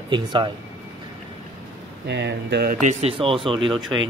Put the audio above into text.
inside. And this is also a little train.